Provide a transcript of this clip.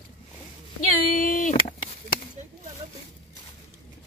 Gì?